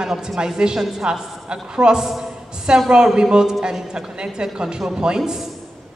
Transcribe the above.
And optimization tasks across several remote and interconnected control points.